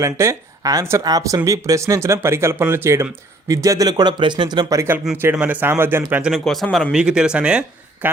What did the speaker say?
అంటే answer option B, ప్రశ్నించడం, పరికల్పనలు చేయడం. విద్యార్థులకు కూడా ప్రశ్నించడం, పరికల్పన చేయడం అనే సామర్థ్యాన్ని పెంచడం కోసం మనం మీకు తెలుసు అనే.